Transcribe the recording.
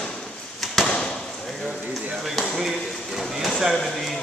There you go. It was easy That leg sweep on the inside of the knee.